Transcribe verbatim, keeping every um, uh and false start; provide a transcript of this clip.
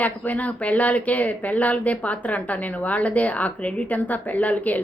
లేకపోయినా పెళ్ళాలకే పెళ్ళాలదే పాత్ర అంటా నేను. వాళ్ళదే ఆ క్రెడిట్ అంతా పెళ్ళాలకే.